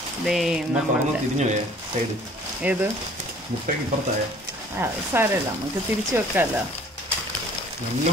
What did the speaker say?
ദേ നമ്മളുടെ തിരിഞ്ഞു പോയേ സൈഡ്. ഏത്? മുട്ടയ്ക്ക് ഇപ്പുറത്തായ. ആ, സാരമില്ല, നമുക്ക് തിരിച്ചു വെക്കാമല്ലോ. നല്ല.